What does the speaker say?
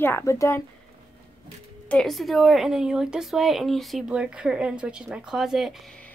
Yeah, but then there's the door, and then you look this way and you see blur curtains, which is my closet.